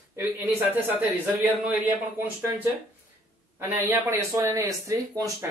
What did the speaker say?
એની સાથે સાથે રિઝર્વિયરનો એરિયા પણ કોન્સ્ટન્ટ છે અને અહીંયા પણ S1 અને S3 constant.